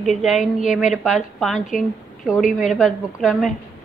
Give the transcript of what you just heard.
Design. ये मेरे पास 5 inch चौड़ी मेरे पास बुकरम है।